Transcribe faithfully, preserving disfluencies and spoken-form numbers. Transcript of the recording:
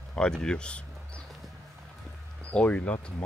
Hadi gidiyoruz. Oylat.